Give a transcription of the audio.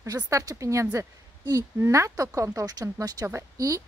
Że starczy pieniędzy i na to konto oszczędnościowe, i